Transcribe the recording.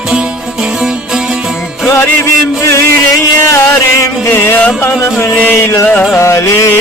Garibim böyle yarim de amanım Leyla.